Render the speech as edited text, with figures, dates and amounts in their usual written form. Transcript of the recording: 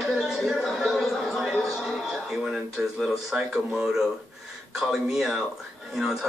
He went into his little psycho mode of calling me out, you know,